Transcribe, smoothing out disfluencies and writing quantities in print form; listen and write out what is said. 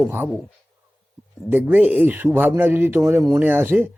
ভাবো, দেখবে এই সুভাবনা যদি তোমাদের মনে আসে।